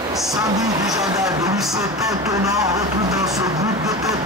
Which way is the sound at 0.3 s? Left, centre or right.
Centre.